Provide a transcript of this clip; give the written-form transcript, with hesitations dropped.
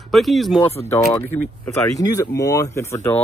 But you can use more for dog. You can use it more than for dog.